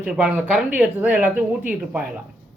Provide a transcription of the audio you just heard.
வச்சிருப்பாங்க. அந்த கரண்டி எடுத்து தான் எல்லாத்தையும் ஊற்றிக்கிட்டு இருப்பாங்களாம்.